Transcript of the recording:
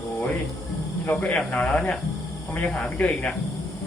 โอ้ยนี่เราก็แอบนานแล้วเนี่ยทำไมยังหาไม่เจออีกเนี่ย